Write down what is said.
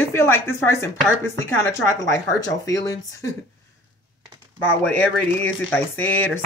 I feel like this person purposely kind of tried to like hurt your feelings by whatever it is that they said or